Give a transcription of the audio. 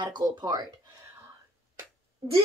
Part.